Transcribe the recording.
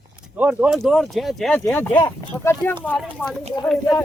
દોડ દોડ દોડ, જે જે જે જે. પકડજે મારે મારી.